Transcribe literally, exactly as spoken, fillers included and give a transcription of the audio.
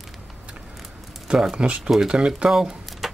Так, ну что, это металл.